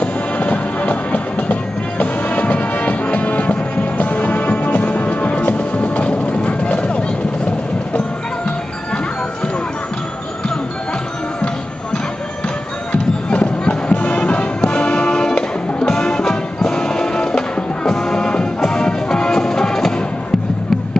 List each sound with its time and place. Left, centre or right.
0.0 s music: left
12.9 s music: left; by 19.9 s centre